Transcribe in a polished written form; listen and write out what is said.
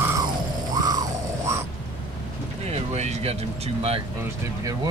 Anyway, he's got them two microphones taped together.